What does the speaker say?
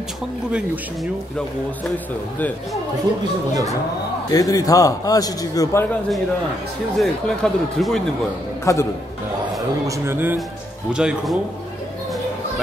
1966이라고 써있어요. 근데 더 소름 끼치는 뭔지 아세요? 애들이 다 하나씩 지금 빨간색이랑 흰색 플래카드를 들고 있는 거예요. 카드를. 자, 여기 보시면은 모자이크로.